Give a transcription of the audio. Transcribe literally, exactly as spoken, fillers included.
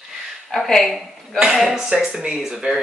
Okay, go ahead. Sex to me is a very